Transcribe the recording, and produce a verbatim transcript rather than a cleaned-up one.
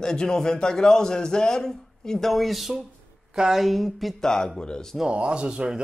De noventa graus é zero, então isso cai em Pitágoras. Nossa, senhor, então